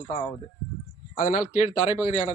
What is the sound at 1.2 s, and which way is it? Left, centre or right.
Speech, left.